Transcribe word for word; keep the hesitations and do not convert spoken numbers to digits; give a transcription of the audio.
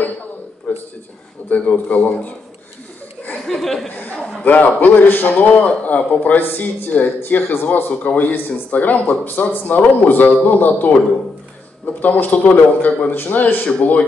Простите, отойду от колонки. Да, было решено попросить тех из вас, у кого есть Инстаграм, подписаться на Рому и заодно на Толю. Ну, потому что Толя, он как бы начинающий блогер.